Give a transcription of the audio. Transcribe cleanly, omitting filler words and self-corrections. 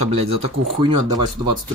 Блять, за такую хуйню отдавать 120.